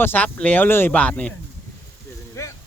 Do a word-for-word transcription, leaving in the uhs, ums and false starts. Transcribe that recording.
ศัพท์แล้วเลยบาทนี่